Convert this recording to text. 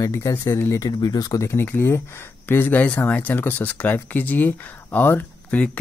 Medical से related videos को देखने के लिए प्लीज़ गाइस हमारे चैनल को सब्सक्राइब कीजिए और।